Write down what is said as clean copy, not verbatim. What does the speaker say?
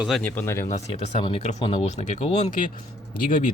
По задній панелі у нас є те саме мікрофон, навушники, колонки, гігабіт.